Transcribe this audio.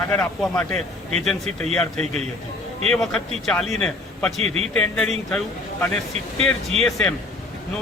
કાગળ આપવા માટે એજન્સી તૈયાર થઈ ગઈ હતી. એ વખતથી ચાલીને પછી રીટેન્ડરિંગ થયું અને 70 જીએસએમનું.